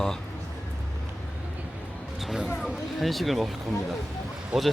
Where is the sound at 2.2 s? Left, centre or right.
Centre.